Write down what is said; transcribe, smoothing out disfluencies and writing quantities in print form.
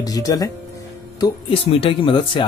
Digital है। तो इस मीटर की मदद से।